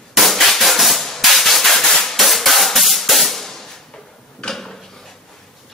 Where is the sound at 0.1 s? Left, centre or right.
Centre.